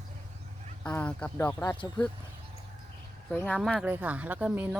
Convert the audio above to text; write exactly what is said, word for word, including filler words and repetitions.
อ่ากับดอกราชพฤกษ์ สวยงามมากเลยค่ะ แล้วก็มีนก